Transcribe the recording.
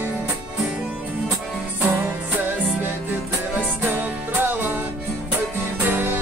Солнце светит и растет трава, но теперь.